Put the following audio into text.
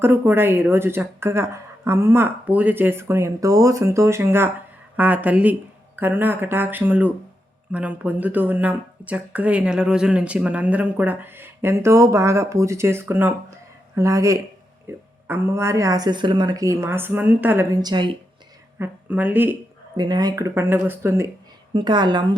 ఒక్కరు కూడా ఈరోజు చక్కగా అమ్మ పూజ చేసుకుని ఎంతో సంతోషంగా ఆ తల్లి కరుణా కటాక్షములు మనం పొందుతూ ఉన్నాం. చక్కగా ఈ నెల రోజుల నుంచి మనందరం కూడా ఎంతో బాగా పూజ చేసుకున్నాం. అలాగే అమ్మవారి ఆశీస్సులు మనకి ఈ మాసమంతా లభించాయి. మళ్ళీ వినాయకుడి పండుగ వస్తుంది. ఇంకా.